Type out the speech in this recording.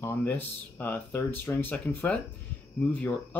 On this third string, second fret, move your